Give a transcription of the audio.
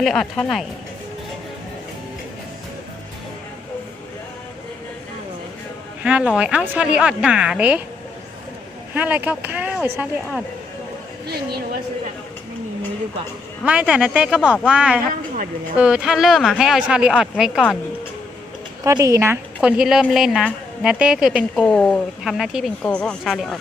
Chariot เท่าไหร่ 500เอ้า Chariot หนาเด้599 Chariot เรื่องนี้หนูว่าซื้อแบบไม่มีนี้ดีกว่า ไม่แต่นาเต้ก็บอกว่า ก็ต้องถอดอยู่แล้ว เออ ถ้าเริ่มอ่ะให้เอา Chariot ไว้ก่อน ก็ดีนะ คนที่เริ่มเล่นนะนาเต้คือเป็นโกทำหน้าที่เป็นโกก็บอก Chariot.